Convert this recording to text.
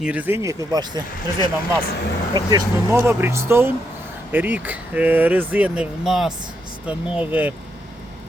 Резині, як ви бачите, резина в нас практично нова, Bridgestone. Рік резини в нас становить.